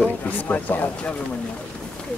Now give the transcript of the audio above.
Episcopal.